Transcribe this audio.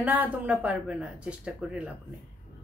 না, তোমরা পারবে না, চেষ্টা করে লাভ নেই।